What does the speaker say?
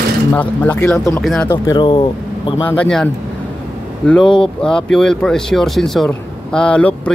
Malaki lang itong makina na to, pero pag mga ganyan, low fuel pressure sensor, low.